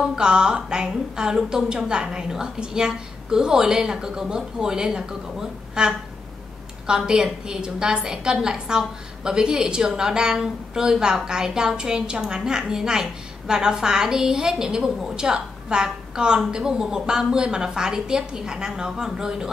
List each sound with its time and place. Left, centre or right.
0.0 s a woman's voice: centre